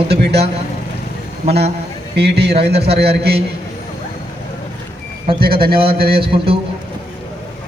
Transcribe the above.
ముద్దుబిడ్డ మన PET Ravindra sir గారికి ప్రత్యేక ధన్యవాదాలు తెలియజేసుకుంటూ.